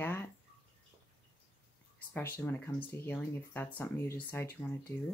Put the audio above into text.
Especially when it comes to healing, if that's something you decide you want to do.